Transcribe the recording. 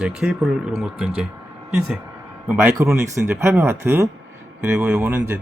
이제 케이블 이런 것도 이제 흰색 마이크로닉스 이제 800W, 그리고 요거는 이제